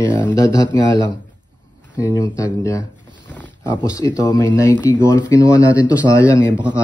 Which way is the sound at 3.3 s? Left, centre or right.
Centre.